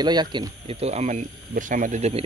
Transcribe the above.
Lo yakin itu aman bersama dedemit?